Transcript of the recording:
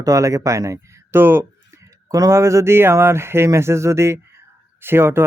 অটোওয়ালাকে পায় নাই। তো কোনোভাবে যদি আমার এই মেসেজ যদি সে অটো।